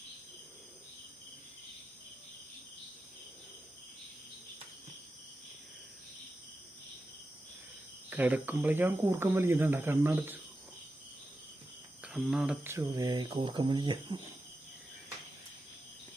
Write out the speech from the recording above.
കിടക്കുമ്പോഴേക്കും കൂർക്കം വലിക്കുന്നുണ്ട. കണ്ണടച്ചു കണ്ണടച്ചു, കൂർക്കം വലിക്കാൻ.